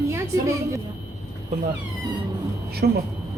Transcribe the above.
Niye acele ediyorsun? Pınar. Şu mu?